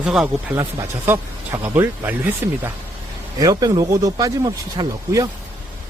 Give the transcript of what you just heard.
좌석하고 밸런스 맞춰서 작업을 완료했습니다. 에어백 로고도 빠짐없이 잘 넣었고요.